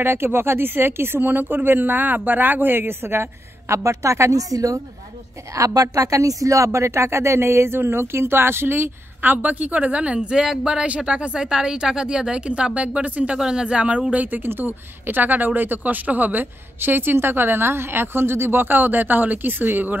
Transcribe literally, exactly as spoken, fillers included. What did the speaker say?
এটাকে বকা দিছে, কিছু মনে করবেন না, আব্বা রাগ হয়ে গেছে গা। আব্বার টাকা নিছিল, আব্বার টাকা নিছিল, আব্বারে টাকা দেয় নাই এই জন্য। কিন্তু আসলেই আব্বা কি করে জানেন, যে একবার আইসা টাকা চায় তার এই টাকা দিয়ে দেয়, কিন্তু আব্বা একবারও চিন্তা করে না যে আমার উড়াইতে কিন্তু এই টাকাটা উড়াইতে কষ্ট হবে, সেই চিন্তা করে না। এখন যদি বকাও দেয় তাহলে কিছুই হইব।